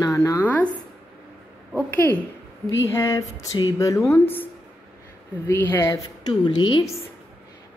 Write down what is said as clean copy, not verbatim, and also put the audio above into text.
Bananas. Okay, we have 3 balloons. We have 2 leaves.